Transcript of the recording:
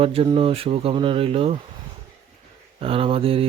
জন্য শুভকামনা রইল। আর আমাদের।